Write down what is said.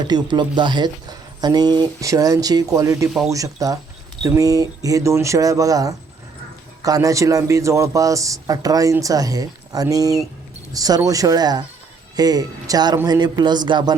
उपलब्ध आहेत आणि शेळ्यांची क्वालिटी पाहू शकता तुम्ही. हे दोन शेळ्या बघा, कानाची लांबी जवळपास 18 इंच आहे आणि सर्व शेळ्या हे 4 महिने प्लस गाभण.